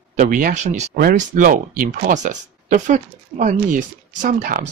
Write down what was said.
The reaction is very slow in process. The third one is sometimes